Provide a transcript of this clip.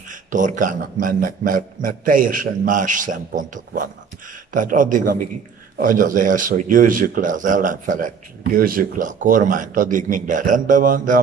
torkának mennek, mert teljesen más szempontok vannak. Tehát addig, amíg az az jelszó, hogy győzzük le az ellenfelet, győzzük le a kormányt, addig minden rendben van, de